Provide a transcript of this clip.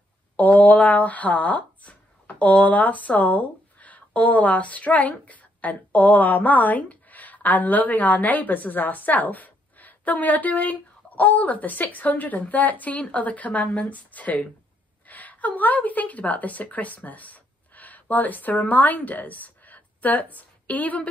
all our heart, all our soul, all our strength, and all our mind, and loving our neighbours as ourselves, then we are doing all of the 613 other commandments too. And why are we thinking about this at Christmas? Well, it's to remind us that even